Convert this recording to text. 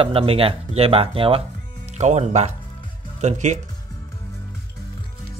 150.000, dây bạc nha các bác, cấu hình bạc, tinh khiết.